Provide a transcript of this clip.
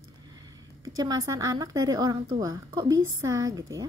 Kecemasan anak dari orang tua, kok bisa gitu ya?